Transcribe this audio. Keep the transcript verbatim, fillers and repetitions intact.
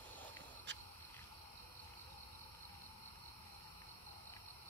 (no speech)